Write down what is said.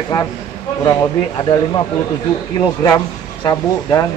Kurang lebih ada 57 kg sabu dan.